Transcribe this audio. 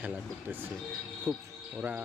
খেলা করতেছে। খুব ওরা।